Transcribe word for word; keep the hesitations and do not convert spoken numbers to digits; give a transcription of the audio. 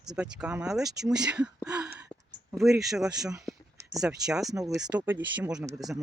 З батьками, але ж чомусь вирішила, що завчасно, в листопаді ще можна буде замовити.